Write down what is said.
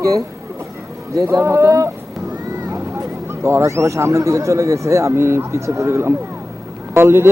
যে যার মতন। তো ওরা সবাই সামনের দিকে চলে গেছে, আমি পিছিয়ে পড়ে গেলাম অলরেডি।